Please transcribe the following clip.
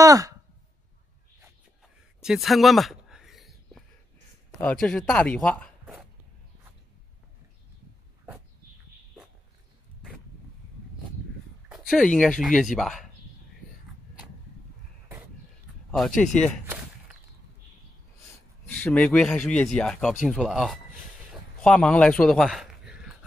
啊，去参观吧。啊，这是大理花。这应该是月季吧？啊，这些是玫瑰还是月季啊？搞不清楚了啊。花芒来说的话。